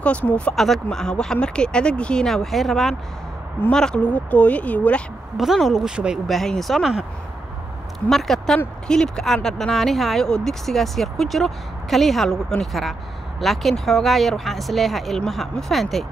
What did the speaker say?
Because muufo adag ma aha. Waxa markay adag yihiina waxay rabaan maraq lagu qooyo iyo walax badanoo lagu shubay u baahan yihiin, soo maaha? Marka tan hilibka aan dhadhanaanihaayo oo digsigaas yar ku jiro kaliyahaa lagu cuni karaa, laakiin xoogaa yar waxaan isleeyahay ilmaha, ma fahantay?